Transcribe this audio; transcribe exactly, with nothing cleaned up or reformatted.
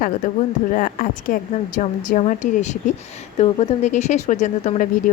স্বাগত বন্ধুরা, আজকে একদম জমজমাটি রেসিপি। তো প্রথম থেকে শেষ পর্যন্ত তোমরা ভিডিও।